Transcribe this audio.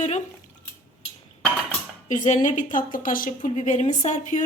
Üzerine bir tatlı kaşığı pul biberimi serpiyorum.